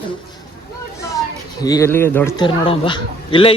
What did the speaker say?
ಈಗ ಎಲ್ಲಿಗೆ ದೊಡ್ಡ ತೇರು ನೋಡೋಣ ಬಾ. ಇಲ್ಲೇ.